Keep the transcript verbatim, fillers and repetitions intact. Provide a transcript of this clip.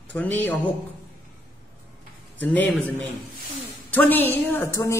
Tony or Hook? The name is the name. Tony, yeah, Tony.